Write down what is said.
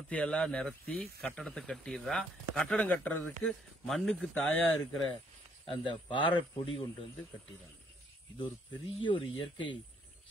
எல்லாம் நிரத்தி கட்டடத்தை கட்டிடுறான். கட்டடம் கட்டுறதுக்கு மண்ணுக்கு தாயா இருக்கிற அந்த பாறை பொடி கொண்டு வந்து கட்டிடுறாங்க. இது ஒரு பெரிய ஒரு இயற்கை.